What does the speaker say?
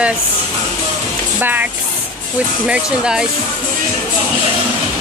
Bags with merchandise.